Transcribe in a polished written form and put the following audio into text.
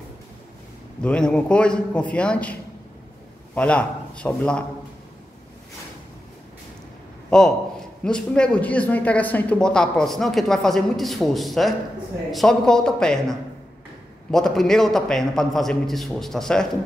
Doendo alguma coisa? Confiante? Olha lá, sobe lá. Ó, nos primeiros dias não é interessante tu botar a prótese não, porque tu vai fazer muito esforço, certo? Certo. Sobe com a outra perna. Bota primeiro a outra perna para não fazer muito esforço, tá certo?